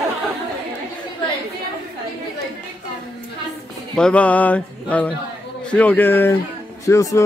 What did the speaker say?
Bye bye. Bye bye. See you again. See you soon.